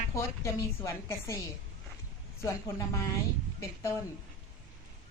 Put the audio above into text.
คตจะมีสวนเกษตร สวนผลไม้เป็นต้น